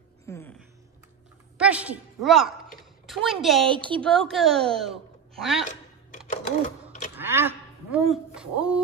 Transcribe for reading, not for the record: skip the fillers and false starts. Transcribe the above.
Brush Teeth, Rock, Twin Day, Kiboko.